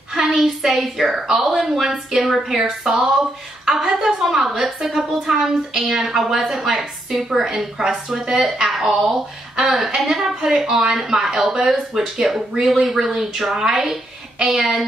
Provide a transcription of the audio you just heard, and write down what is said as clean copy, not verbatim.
Honey Savior All-in-One Skin Repair Salve. I put this on my lips a couple times and I wasn't like super impressed with it at all. And then I put it on my elbows, which get really, really dry, and